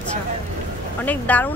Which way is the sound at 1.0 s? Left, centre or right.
Centre.